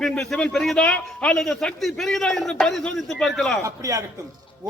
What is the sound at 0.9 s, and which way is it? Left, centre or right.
Speech, left.